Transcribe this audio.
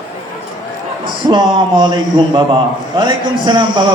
আসসালামু আলাইকুম বাবা। ওয়ালাইকুম সালাম বাবা।